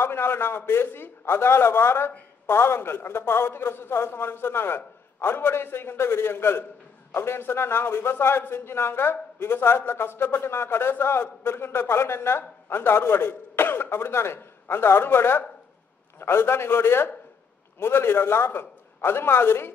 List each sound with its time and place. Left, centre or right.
0.0 s a man's voice: left